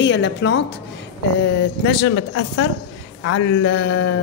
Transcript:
هي la plante تنجم تأثر على.